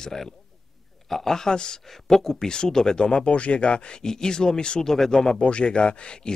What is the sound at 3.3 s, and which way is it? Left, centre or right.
Speech, left.